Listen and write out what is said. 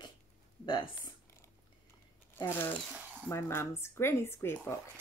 This out of my mum's granny square book.